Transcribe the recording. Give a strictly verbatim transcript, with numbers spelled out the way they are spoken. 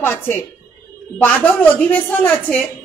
আছে, বাদল অধিবেশন আছে।